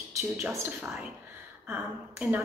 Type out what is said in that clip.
to justify. And not